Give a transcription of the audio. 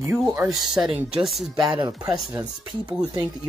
You are setting just as bad of a precedent as people who think that you